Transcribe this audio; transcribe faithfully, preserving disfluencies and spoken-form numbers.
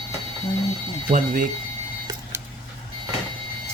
One week na. One week.